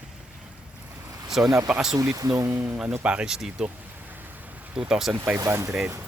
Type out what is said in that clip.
So napakasulit nung package dito. 2,500.